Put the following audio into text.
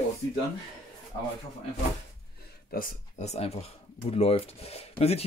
Aussieht dann. Aber ich hoffe einfach, dass das einfach gut läuft. Man sieht hier.